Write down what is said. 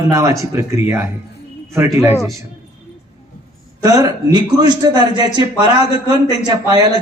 नावाची प्रक्रिया आहे फर्टिलायझेशन. तर निकृष्ट दर्जाचे परागकण त्यांच्या पायाला.